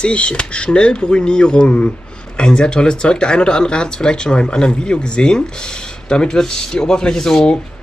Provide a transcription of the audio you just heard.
Schnellbrünierung. Ein sehr tolles Zeug. Der ein oder andere hat es vielleicht schon mal im anderen Video gesehen. Damit wird die Oberfläche so